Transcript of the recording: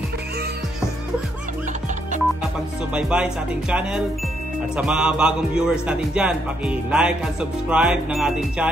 Pagsubaybay sa ating channel at sa mga bagong viewers natin dyan, paki-like and subscribe ng ating channel.